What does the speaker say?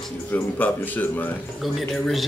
You feel me? Pop your shit, man. Go get that rich.